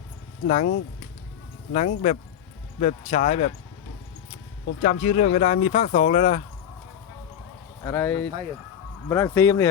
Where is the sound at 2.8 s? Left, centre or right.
Left.